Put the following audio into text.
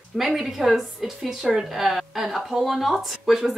Mainly because it featured an Apollonaut, which was